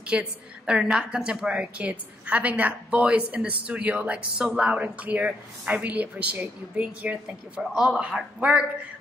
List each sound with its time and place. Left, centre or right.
0.0 s a woman's voice: centre